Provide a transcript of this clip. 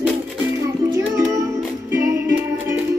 Pikachu.